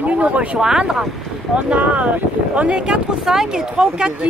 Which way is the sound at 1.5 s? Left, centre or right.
Right.